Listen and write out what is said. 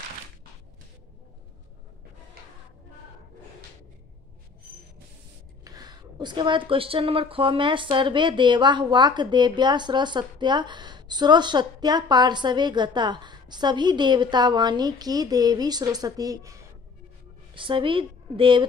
उसके बाद question number ख में सर्वे देवाः वाक देव्या सरस्वत्या पार्श्वे गता। सभी देवता वाणी की देवी सरस्वती, सभी देव।